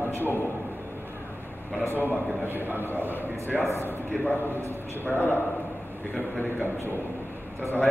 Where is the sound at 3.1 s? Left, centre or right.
Left.